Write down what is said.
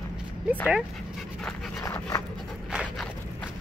Mister.